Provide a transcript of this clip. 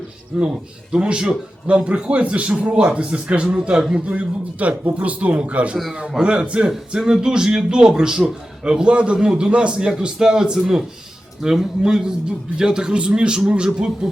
Ну, тому що нам приходиться шифруватися, скажімо так, ну так, по-простому кажу. Це нормально. Але це не дуже є добре, що влада, ну, до нас якось ставиться. Ну, я так розумію, що ми вже.